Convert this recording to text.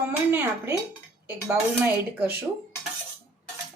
ખમણને આપણે એક બાઉલમાં એડ કરશું.